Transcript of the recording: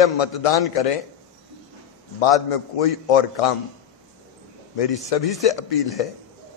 मतदान करें, बाद में कोई और काम। मेरी सभी से अपील है।